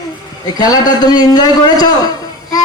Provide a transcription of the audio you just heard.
এই খেলাটা তুমি এনজয় করেছো?